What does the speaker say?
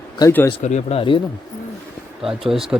કઈ ચોઈસ કરી આપણે? હારી હતું ને, તો આ ચોઈસ કરી.